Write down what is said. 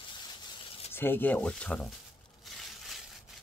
3개 5,000원.